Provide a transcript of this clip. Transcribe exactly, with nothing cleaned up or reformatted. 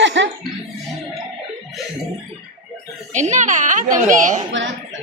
என்னடா தம்பி?